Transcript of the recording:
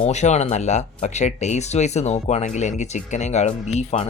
മോശമാണെന്നല്ല, പക്ഷേ taste vice നോക്കുവാണെങ്കിൽ എനിക്ക് ചിക്കനേക്കാളും ബീഫാണ്.